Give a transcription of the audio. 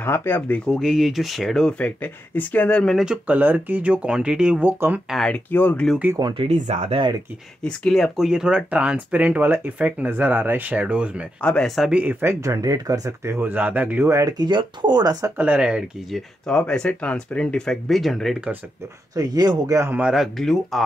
यहाँ पे आप देखोगे ये जो शेडो इफेक्ट है इसके अंदर मैंने जो कलर की जो क्वांटिटी है वो कम ऐड की और ग्लू की क्वांटिटी ज़्यादा ऐड की। इसके लिए आपको ये थोड़ा ट्रांसपेरेंट वाला इफेक्ट नज़र आ रहा है शेडोज़ में। आप ऐसा भी इफेक्ट जनरेट कर सकते हो, ज़्यादा ग्लू ऐड कीजिए और थोड़ा सा कलर ऐड कीजिए तो आप ऐसे ट्रांसपेरेंट इफेक्ट भी जनरेट कर सकते हो। सो ये हो गया हमारा ग्लू।